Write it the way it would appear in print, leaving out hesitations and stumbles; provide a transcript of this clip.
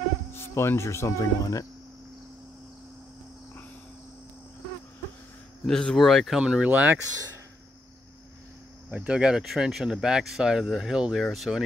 sponge or something on it. And this is where I come and relax. I dug out a trench on the back side of the hill there, so any